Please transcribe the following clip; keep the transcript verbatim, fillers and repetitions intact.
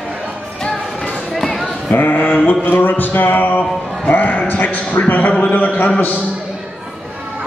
And whip to the ropes now. And takes Creeper heavily to the canvas.